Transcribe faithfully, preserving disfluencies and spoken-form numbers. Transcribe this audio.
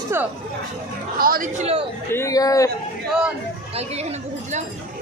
খাওয়া দিচ্ছিল। ঠিক আছে। শোন, কালকে এখানে বসেছিলাম।